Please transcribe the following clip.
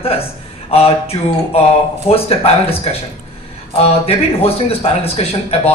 Us to host a panel discussion. They've been hosting this panel discussion about